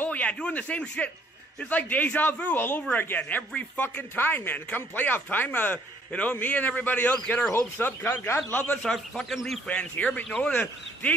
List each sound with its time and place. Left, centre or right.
0.0 s speech: left
7.5 s speech: left
8.8 s a man's voice: centre
9.2 s speech: centre
9.7 s speech: left